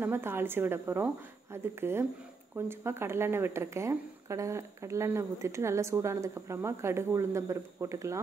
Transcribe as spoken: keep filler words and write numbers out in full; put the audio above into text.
நம்ம தாளித்து விட போகிறோம். அதுக்கு கொஞ்சமாக கடலெண்ணெய் விட்டுருக்கேன். கடலை கடலெண்ணெய் ஊற்றிட்டு நல்லா சூடானதுக்கப்புறமா கடுகு உளுந்தம்பருப்பு போட்டுக்கலாம்.